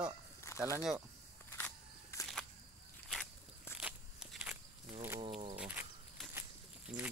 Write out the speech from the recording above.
Yuk, jalan yuk. Yuk. Ini.